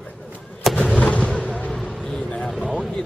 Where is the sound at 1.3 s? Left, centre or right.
Left.